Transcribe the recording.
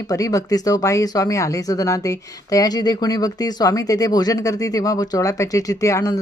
परी भक्तिस्तव पाही स्वामी आले सदनाते. तयाची देखुनी भक्ती स्वामी तेथे भोजन करती. तेव्हा चोळाप्याचे चित्ते आनंद.